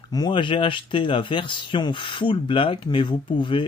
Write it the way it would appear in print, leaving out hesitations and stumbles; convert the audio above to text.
Moi j'ai acheté la version full black, mais vous pouvez